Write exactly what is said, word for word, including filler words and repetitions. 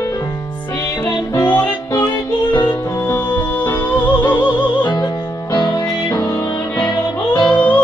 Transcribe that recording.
Siirrän vuoret paikoiltaan, taivaan ja maan.